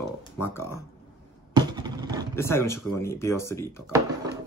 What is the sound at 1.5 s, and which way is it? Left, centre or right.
Vehicle, centre.